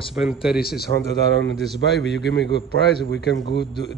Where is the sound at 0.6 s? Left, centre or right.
Left.